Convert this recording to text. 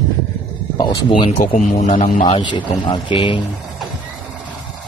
Pausbungin ko muna ng maayos itong aking.